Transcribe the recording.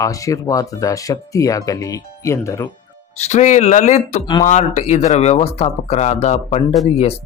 ಆಶೀರ್ವಾದದ ಶಕ್ತಿಯಾಗಲಿ ಎಂದರು. ಶ್ರೀ ಲಲಿತ್ ಮಾರ್ಟ್ ಇದರ ವ್ಯವಸ್ಥಾಪಕರಾದ ಪಂಡರಿ ಎಸ್.